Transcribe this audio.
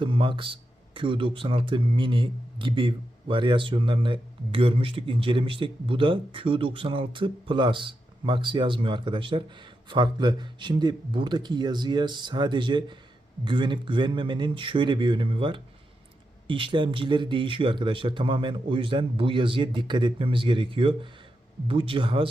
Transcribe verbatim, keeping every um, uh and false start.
Max, Q doksan altı Mini gibi varyasyonlarını görmüştük, incelemiştik. Bu da Q doksan altı Plus. Max yazmıyor arkadaşlar. Farklı. Şimdi buradaki yazıya sadece güvenip güvenmemenin şöyle bir önemi var. İşlemcileri değişiyor arkadaşlar. Tamamen o yüzden bu yazıya dikkat etmemiz gerekiyor. Bu cihaz